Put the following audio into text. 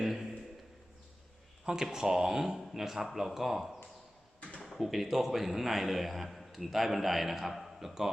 ห้องเก็บของนะครับ เราก็ ปูแกรนิโต้เข้าไปถึงข้างในเลยฮะถึงใต้บันไดนะครับ แล้วก็